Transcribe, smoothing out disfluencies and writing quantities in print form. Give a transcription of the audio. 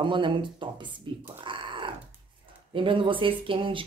Mano, é muito top esse bico. Ah! Lembrando vocês que quem me indicou.